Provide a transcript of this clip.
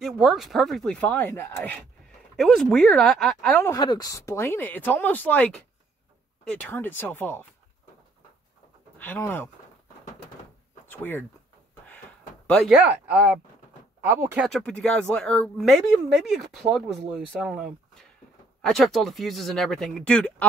It works perfectly fine. It was weird. I don't know how to explain it. It's almost like it turned itself off. I don't know. It's weird. But yeah, I will catch up with you guys later. Or maybe a plug was loose. I don't know. I checked all the fuses and everything. Dude,